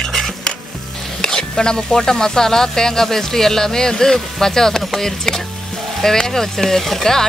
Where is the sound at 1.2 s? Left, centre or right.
Centre.